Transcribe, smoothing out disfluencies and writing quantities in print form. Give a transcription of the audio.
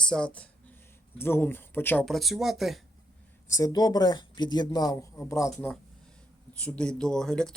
Двигун почав працювати. Все добре. Під'єднав обратно сюди до електроніки.